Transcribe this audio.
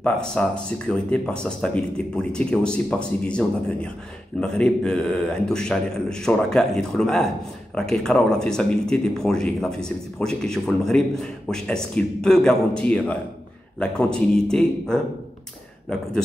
Par sa sécurité, par sa stabilité politique et aussi par ses visions d'avenir. المغرب عنده الشركاء اللي يدخلوا معاه راه كيقراو la faisabilité des projets، la faisabilité des projets، كيشوفوا المغرب واش est-ce qu'il peut garantir la continuité, hein, de.